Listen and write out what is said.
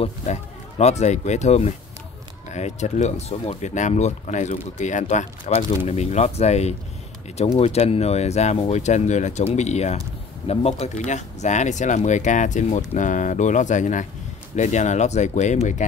Đây, lót giày quế thơm này. Đấy, chất lượng số 1 Việt Nam luôn. Con này dùng cực kỳ an toàn. Các bác dùng để mình lót giày để chống hôi chân, rồi ra mồ hôi chân, rồi là chống bị nấm mốc các thứ nhá. Giá thì sẽ là 10k trên một đôi lót giày như này. Lên cho là lót giày quế 10k.